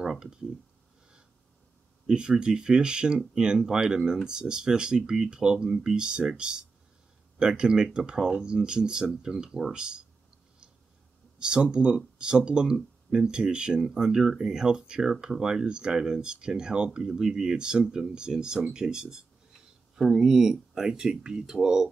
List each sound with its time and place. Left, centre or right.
0.0 s speech: centre
2.0 s speech: centre
11.3 s speech: centre